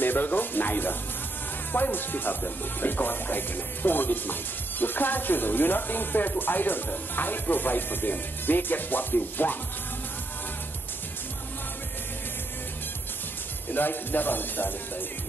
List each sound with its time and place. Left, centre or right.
0.0 s speech: left
13.7 s speech: left